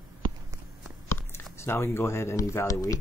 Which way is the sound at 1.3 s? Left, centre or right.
Left.